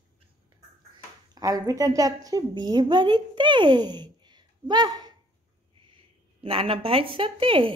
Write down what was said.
আলবিটা যাচ্ছে বিয়ে বাড়িতে, বাহ, নানা ভাইয়ের সাথে।